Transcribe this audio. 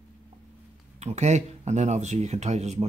Okay, and then obviously you can tighten as much.